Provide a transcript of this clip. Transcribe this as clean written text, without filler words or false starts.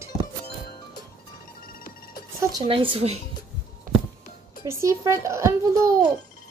Such a nice way. Receive red envelope.